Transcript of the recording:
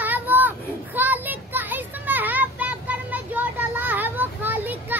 है वो खालिक का इस्म है, पैकर में जो डला है वो खालिक का।